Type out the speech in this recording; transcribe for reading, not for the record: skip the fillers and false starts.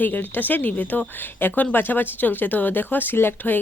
গাড়িটা সে নিবে। তো এখন বাছাবাছি চলছে। তো দেখো সিলেক্ট হয়ে।